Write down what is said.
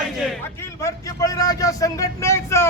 अखिल भारतीय बळीराजा संघटनेचा.